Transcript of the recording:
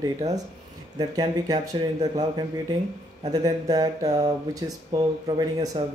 data that can be captured in the cloud computing. Other than that, which is providing us a